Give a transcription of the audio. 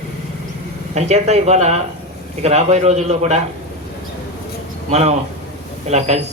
అంచేత ఇవాళ ఇక రాబోయే రోజుల్లో కూడా మనం ఇలా కలిసి.